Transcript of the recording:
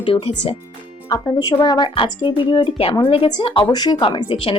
ফুটে উঠেছে। আপনাদের সবার আমার আজকের ভিডিওটি কেমন লেগেছে অবশ্যই কমেন্ট সেকশনে।